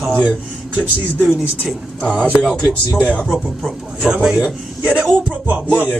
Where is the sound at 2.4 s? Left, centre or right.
Centre.